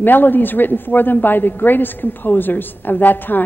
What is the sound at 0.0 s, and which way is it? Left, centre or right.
A woman's voice, left.